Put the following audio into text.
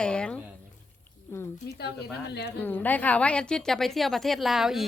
ง มีต้องเอ็นมันแล้ว ได้ข่าวว่าแอดชิดจะไปเที่ยวประเทศลาวอีก